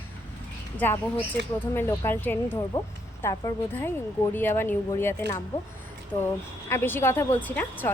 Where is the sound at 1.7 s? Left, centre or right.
Centre.